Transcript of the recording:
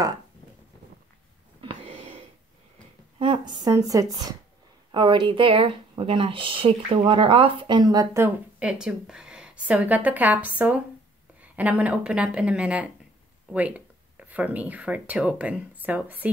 Since it's already there, we're gonna shake the water off and let it to. So we got the capsule, and I'm gonna open up in a minute. Wait for me for it to open. So see.